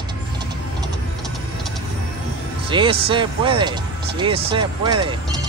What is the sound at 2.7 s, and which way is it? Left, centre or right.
Speech, centre.